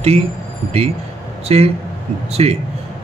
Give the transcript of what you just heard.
T D J J.